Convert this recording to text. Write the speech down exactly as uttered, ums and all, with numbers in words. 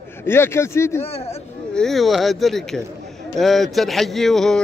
ياك سيدي. ايوا هذا اللي كان. آه تنحييه.